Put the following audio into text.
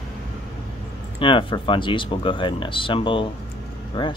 Now for funsies, we'll go ahead and assemble the rest.